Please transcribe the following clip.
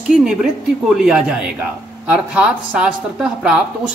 की निवृत्ति को लिया जाएगा, अर्थात शास्त्रतः प्राप्त उस।